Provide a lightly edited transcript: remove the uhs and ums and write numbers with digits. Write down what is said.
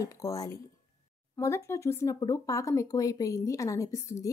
కలుపుకోవాలి. మొదట్లో చూసినప్పుడు పాకం ఎక్కువైపోయింది అని అనిపిస్తుంది.